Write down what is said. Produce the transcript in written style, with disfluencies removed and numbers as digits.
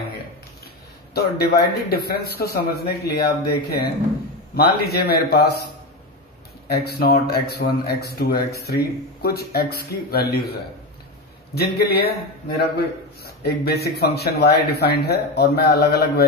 तो divided difference को समझने के लिए आप देखें, मान लीजिए मेरे पास x0, x1, x2, x3 कुछ x की वैल्यूज है, जिनके लिए मेरा कोई एक basic function y defined है और मैं अलग अलग।